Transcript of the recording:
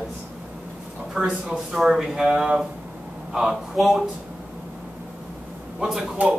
A personal story we have, a quote. What's a quote?